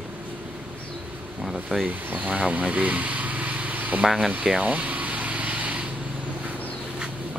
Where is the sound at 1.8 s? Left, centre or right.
Right.